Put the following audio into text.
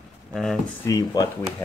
And see what we have.